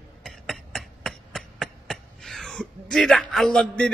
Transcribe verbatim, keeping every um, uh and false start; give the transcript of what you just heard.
Dhinac alla dhinac.